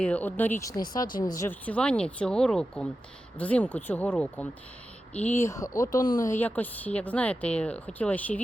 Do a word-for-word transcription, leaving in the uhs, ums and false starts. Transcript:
Однорічний саджанець живцювання цього року, взимку цього року. І от он якось, як знаєте, хотіла ще.